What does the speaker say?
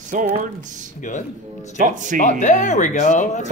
Swords. Good. Thoughtseize. Oh, there we go. That's